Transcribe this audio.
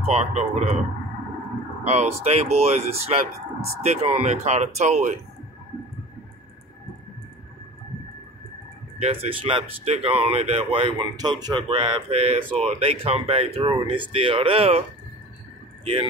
Parked over there. Oh, State Boys just slapped the stick on their car to tow it. Guess they slapped the sticker on it that way when the tow truck ride past or they come back through and it's still there. You